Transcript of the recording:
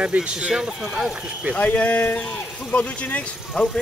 Heb ik ze zelf nog uitgespit. Hey, voetbal doet je niks, hoop ik.